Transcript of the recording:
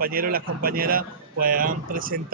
Compañeros y las compañeras pues han presentado.